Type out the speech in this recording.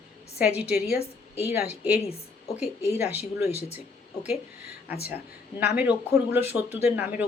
Sagittarius, এই রাশি, এরিস, ওকে, এই রাশিগুলো এসেছে। ওকে, আচ্ছা, নামের অক্ষরগুলো, শত্রুদের নামের।